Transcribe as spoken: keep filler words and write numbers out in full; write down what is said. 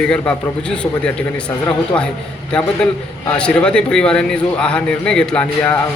गरबा प्रभूजींसोबत या ठिकाणी साजरा होतो आहे. त्याबद्दल अ, शिरभाते परिवारांनी जो हा निर्णय घेतला आणि या.